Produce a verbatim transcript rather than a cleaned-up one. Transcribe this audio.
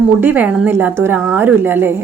മുടി വേണമെന്നില്ലാത്തവരാരുമില്ല അല്ലേ?